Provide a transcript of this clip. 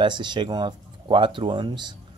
Espécies chegam a 4 anos.